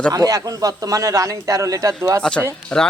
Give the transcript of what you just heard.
আমি এখন বর্তমানে রানিং 13 লিটার দোয়াচ্ছি। আচ্ছা।